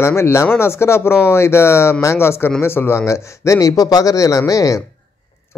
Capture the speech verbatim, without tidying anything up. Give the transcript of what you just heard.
எல்லாமே lemon Oscar, அப்புறம் இதை மேங்கோ ஆஸ்கர்னுமே சொல்லுவாங்க. தென் இப்போ பார்க்குறது எல்லாமே.